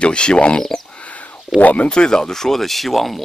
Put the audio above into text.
就西王母。我们最早的说的西王母。